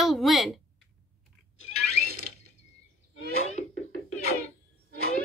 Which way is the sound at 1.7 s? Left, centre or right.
Left.